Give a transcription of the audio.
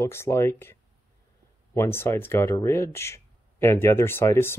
Looks like one side's got a ridge and the other side is